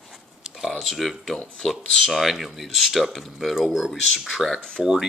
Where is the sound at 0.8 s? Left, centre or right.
Centre.